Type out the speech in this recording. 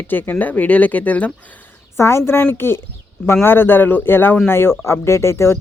చేయకుండా వీడియోలోకి అయితే వెళ్దాం. సాయంత్రానికి బంగారు ధరలు ఎలా ఉన్నాయో అప్డేట్ అయితే.